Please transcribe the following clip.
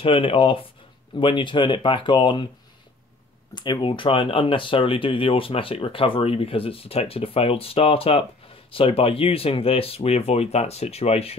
Turn it off. When you turn it back on, it will try and unnecessarily do the automatic recovery because it's detected a failed startup. So by using this, we avoid that situation.